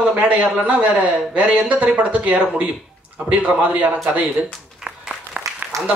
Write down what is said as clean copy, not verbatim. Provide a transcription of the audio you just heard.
மேடை ஏறலைன்னா வேற வேற எந்த திரைப்படத்துக்கு ஏற முடியும் அப்படின்ற மாதிரியான கதை இது. அந்த